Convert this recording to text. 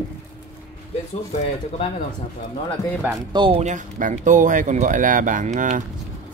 Bên shop về cho các bác cái dòng sản phẩm nó là cái bảng tô nhá. Bảng tô hay còn gọi là bảng.